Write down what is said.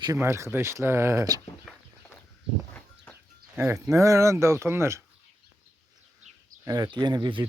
Kim arkadaşlar? Evet, ne var lan Daltonlar? Evet, yeni bir video.